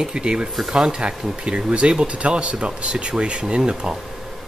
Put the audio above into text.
Thank you, David, for contacting Peter, who was able to tell us about the situation in Nepal.